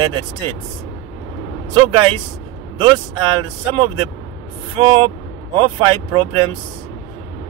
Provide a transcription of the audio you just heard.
United States. So guys, those are some of the 4 or 5 problems.